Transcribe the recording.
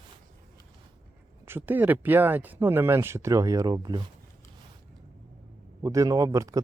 4, 5, ну не менше 3 я роблю. Один оберт.